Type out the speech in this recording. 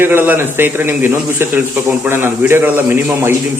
ವಿಡಿಯೋಗಳೆಲ್ಲ ನನ್ನ ಸ್ನೇಹಿತರೆ, ನಿಮ್ಗೆ ಇನ್ನೊಂದು ವಿಷಯ ತಿಳಿಸ್ಬೇಕು ಅನ್ಕೊಂಡೆ. ನಾನು ವಿಡಿಯೋಗಳೆಲ್ಲ ಮಿನಿಮಮ್ 5 ನಿಮಿಷ.